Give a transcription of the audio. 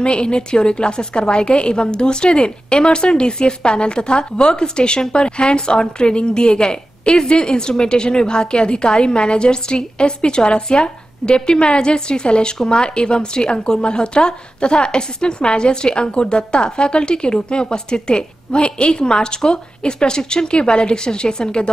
में इन्हें theory classes करवाए गए एवं दूसरे दिन एमरसन DCS panel तथा वर्क स्टेशन पर hands on training दिए गए। इस दिन इंस्ट्रूमेंटेशन विभाग के अधिकारी manager Shri SP Chaurasia, deputy manager Shri Shailesh Kumar एवं श्री अंकुर मल्होत्रा तथा assistant manager Shri Ankur Dutta faculty के रूप में उपस्थित थे। वहीं 1 मार्च को इस प्रशिक्षण के वैलिडिक्शन सेशन के